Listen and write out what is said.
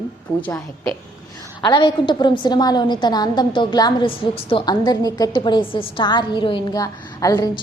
పూజా హెగ్డే. అలవైకుంఠపురం సినిమాలోని తన అందంతో, గ్లామరస్ లుక్స్తో అందరినీ కట్టిపడేసే స్టార్ హీరోయిన్గా అలరించి.